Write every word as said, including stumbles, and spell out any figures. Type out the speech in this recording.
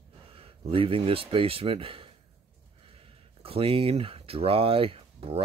Leaving this basement clean, dry, bright.